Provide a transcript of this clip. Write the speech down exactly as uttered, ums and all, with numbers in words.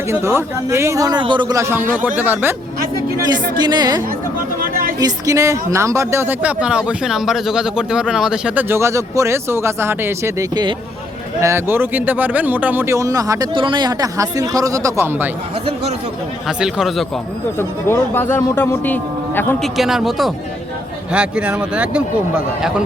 কিন্তু এই ধরনের গরুগুলা সংগ্রহ করতে পারবেন। স্ক্রিনে স্ক্রিনে নাম্বার দেওয়া থাকবে, আপনারা অবশ্যই নাম্বারে যোগাযোগ করতে পারবেন। আমাদের সাথে যোগাযোগ করে চৌগাছা হাটে এসে দেখে আহ, গরু কিনতে পারবেন। মোটামুটি অন্য হাটের তুলনায় হাটে হাসিল খরচও তো কম ভাই। হাসিল খরচ কম। হাসিল খরচও কম। তো গরুর বাজার মোটামুটি এখন কি কেনার মতো? হ্যাঁ, কেনার মতো একদম কম বাজার। এখন।